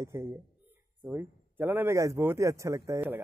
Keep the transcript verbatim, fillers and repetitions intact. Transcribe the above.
है ये। तो वही चलाना में गाइस बहुत ही अच्छा लगता है। लगा।